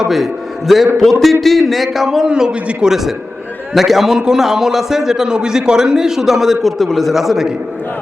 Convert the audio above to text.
হবে যে প্রতিটি নেক আমল নবীজি করেছেন, নাকি এমন কোন আমল আছে যেটা নবীজি করেননি, শুধু আমাদের করতে বলেছেন? আছে নাকি?